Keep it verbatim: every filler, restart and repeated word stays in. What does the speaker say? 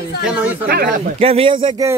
¿Qué no hizo la Que fíjense que.